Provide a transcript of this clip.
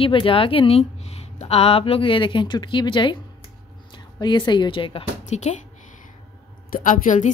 बजा के नहीं तो आप लोग ये देखें चुटकी बजाई और ये सही हो जाएगा, ठीक है। तो आप जल्दी।